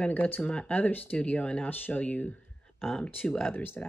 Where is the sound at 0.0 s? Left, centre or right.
Centre.